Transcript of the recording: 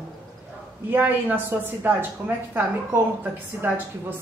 E aí, na sua cidade, como é que tá? Me conta que cidade que você